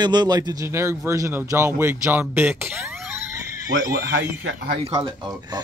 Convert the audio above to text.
It looked like the generic version of John Wick, John Bick. What? How you call it?